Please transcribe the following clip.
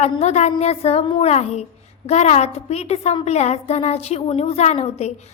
अन्नधान्याचं मूळ आहे. घरात पीठ संपल्यास धनाची उणीव जाणवते.